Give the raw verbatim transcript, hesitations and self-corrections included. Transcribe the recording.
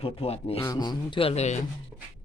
ทวดๆนี่ อ่าของทวดเลย